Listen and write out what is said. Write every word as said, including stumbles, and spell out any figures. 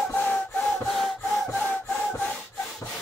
(no speech)